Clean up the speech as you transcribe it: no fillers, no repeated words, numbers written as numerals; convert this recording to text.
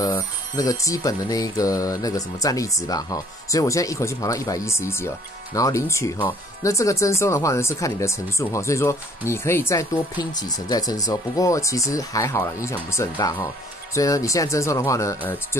那个基本的那个什么战力值吧哈。所以我现在一口气跑到111级了，然后领取哈。那这个征收的话呢，是看你的层数哈，所以说你可以再多拼几层再征收，不过其实还好啦，影响不是很大哈。所以呢，你现在征收的话呢，就。